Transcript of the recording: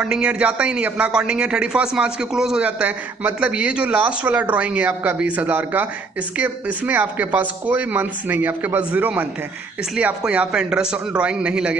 Accounting year जाता ही नहीं, अपना अकाउंटिंग ईयर 31 मार्च के क्लोज हो जाता है। मतलब ये जो लास्ट वाला ड्राइंग है आपका 20,000 का, इसमें आपके पास कोई मंथ्स नहीं है, आपके पास 0 मंथ है, इसलिए आपको यहाँ पे interest on drawing नहीं लगेगा।